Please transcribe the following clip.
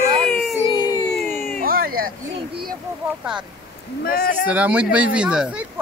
Sim. Olha, e um dia vou voltar. Será muito bem-vinda.